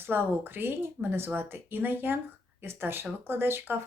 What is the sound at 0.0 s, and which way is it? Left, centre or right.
Speech, right.